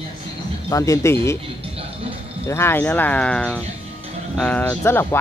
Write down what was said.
Toàn tiền tỷ. Thứ hai nữa là rất là quá.